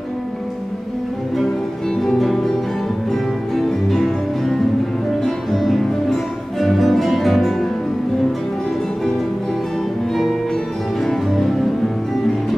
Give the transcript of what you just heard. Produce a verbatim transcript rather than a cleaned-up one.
(no speech)